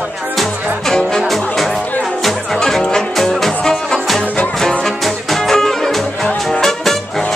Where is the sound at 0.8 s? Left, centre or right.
Centre.